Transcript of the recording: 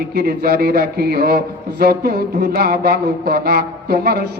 জিকির জারি রাখিও, যত ধুলা বালু কণা তোমার।